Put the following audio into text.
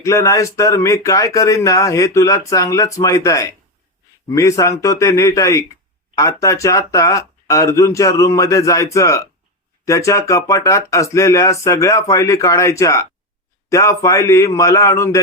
ऐकलं नाहीस तर मी काय करीन ना हे तुला चांगलंच माहित आहे. मी सांगतो ते नीट ऐक. आत्ताच्या आत्ता अर्जुनच्या रूम मध्ये जायचं, त्याच्या कपाटात असलेल्या सगळ्या फायली काढायच्या, त्या फायली मला आणून.